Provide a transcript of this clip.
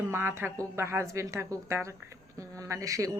মা থাকুক বা হাজবেন্ড থাকুক, তার মানে সে।